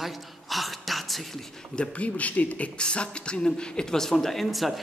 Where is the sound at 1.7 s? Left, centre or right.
Left; by 4.8 s centre.